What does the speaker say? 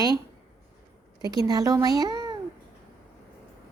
จะกินทาโร่ไหมอ่ะ?